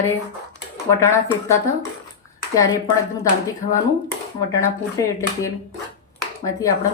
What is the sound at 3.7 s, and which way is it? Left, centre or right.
A woman's voice, centre.